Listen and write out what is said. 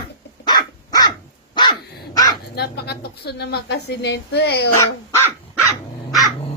Napakatukso naman kasi nito eh, oh.